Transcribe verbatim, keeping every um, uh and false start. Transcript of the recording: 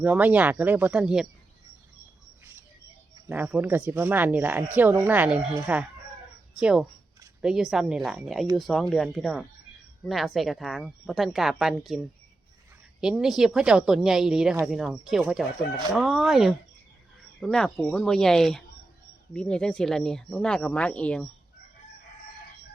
เอามายากก็เลยบ่ทันเฮ็ด หน้าฝนก็สิประมาณนี้ล่ะอันเคี้ยวลงหน้านี่นี่ค่ะ เคี้ยวเหลืออยู่ซ้ำนี่ล่ะนี่อายุสองเดือนพี่น้อง หน้าเอาใส่กระถางบ่ทันกล้าปั่นกิน เห็นในคลิปเขาเจ้าต้นใหญ่อีหลีเด้อค่ะพี่น้องเคี้ยวเขาเจ้าต้นบักน้อยหนึง ลงหน้าปลูกมันบ่ใหญ่ ดินก็จังซี่ล่ะนี่ลงหน้าก็มักเอง